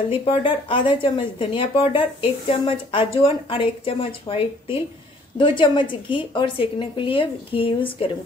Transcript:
हल्दी पाउडर, आधा चम्मच धनिया पाउडर, 1 चम्मच अजवाइन और 1 चम्मच व्हाइट तिल, 2 चम्मच घी और सेकने के लिए घी यूज़ करूँगी।